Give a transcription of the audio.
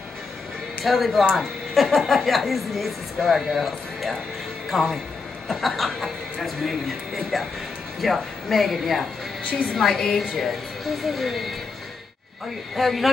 Totally blonde. Yeah, he's an easy score, girls. Yeah. Call me. That's Megan. Yeah. Yeah, Megan, yeah. She's my agent. Oh, you're not.